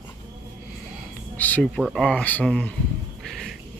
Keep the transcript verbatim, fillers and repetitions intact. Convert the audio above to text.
Super awesome.